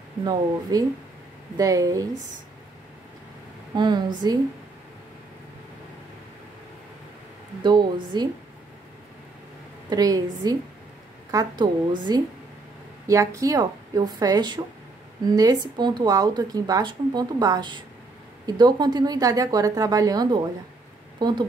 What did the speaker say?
9, 10, 11, 12, 13, 14. E aqui, ó, eu fecho nesse ponto alto aqui embaixo com ponto baixo. E dou continuidade agora trabalhando, olha, ponto